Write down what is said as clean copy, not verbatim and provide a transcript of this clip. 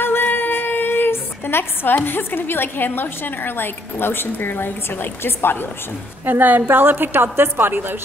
The next one is going to be hand lotion or lotion for your legs or just body lotion. And then Bella picked out this body lotion.